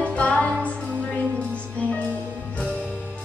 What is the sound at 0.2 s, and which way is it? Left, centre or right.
Music, left.